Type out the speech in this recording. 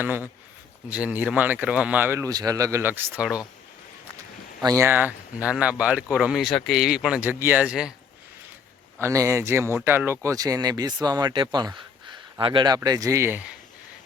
નું જે નિર્માણ કરવામાં આવેલું છે અલગ અલગ સ્થળો. અહીંયા નાના બાળકો રમી શકે એવી પણ જગ્યા છે અને જે મોટા લોકો છે એને બેસવા માટે પણ આગળ આપણે જઈએ.